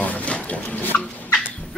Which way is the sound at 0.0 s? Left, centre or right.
Left.